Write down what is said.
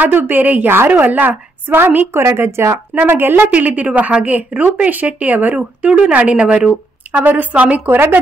ಅದು ಬೇರೆ ಯಾರೂ ಅಲ್ಲ, ಸ್ವಾಮಿ ಕೊರಗಜ್ಜ. ನಮಗೆಲ್ಲ ತಿಳಿದಿರುವ ಹಾಗೆ ರೂಪೇಶ್ ಶೆಟ್ಟಿ ಅವರು ತುಳುನಾಡಿನವರು. ಅವರು ಸ್ವಾಮಿ ಕೊರಗಜ್ಜ.